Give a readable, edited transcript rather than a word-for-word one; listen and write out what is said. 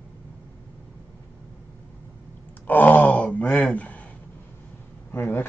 Oh, man. All right, that